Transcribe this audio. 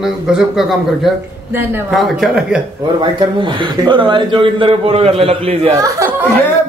गजब का काम कर गया। धन्यवाद। हाँ, क्या रह गया? और भाई कर्म और भाई जोगिंदर को फॉलो कर लेना प्लीज यार। ये।